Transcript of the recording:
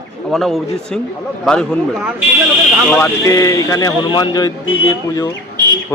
আমার নাম অভিজিৎ সিং, বাড়ি হুনবেড়। তো আজকে এখানে হনুমান জয়ন্তী যে পুজো।